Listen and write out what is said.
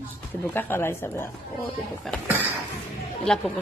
Dibuka kalau bisa. Oh, dibuka. Inilah bungkus.